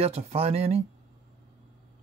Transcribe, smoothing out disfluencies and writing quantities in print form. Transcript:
Yet to find any.